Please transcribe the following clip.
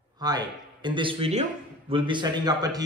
Hi, in this video, we'll be setting up a